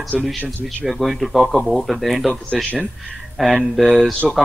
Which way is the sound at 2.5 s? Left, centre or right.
Right.